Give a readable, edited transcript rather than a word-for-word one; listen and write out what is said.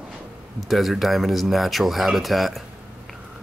Desert diamond is natural habitat.